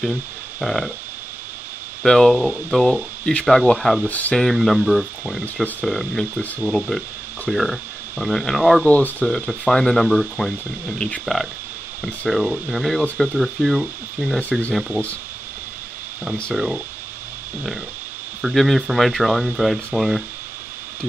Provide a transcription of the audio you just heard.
Each bag will have the same number of coins, just to make this a little bit clearer. And our goal is to find the number of coins in each bag. And so, maybe let's go through a few nice examples. So, forgive me for my drawing, but I just want to do